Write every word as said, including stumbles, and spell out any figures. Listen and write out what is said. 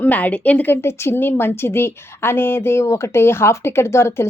Maddy. ఎందుకంటే చిన్ని మంచిది అనేది ఒకటి హాఫ్ టికెట్ ద్వారా తెలుసు.